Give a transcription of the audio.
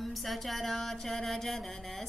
सचराचरजनन।